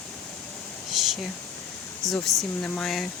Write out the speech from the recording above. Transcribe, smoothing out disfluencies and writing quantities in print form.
Ще зовсім немає.